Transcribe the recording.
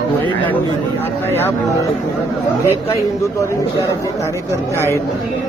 नाही काढली. आता यापुढे जे काही हिंदुत्ववादी विचाराचे कार्यकर्ते आहेत.